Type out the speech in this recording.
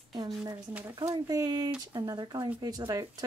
And there's another coloring page that I took.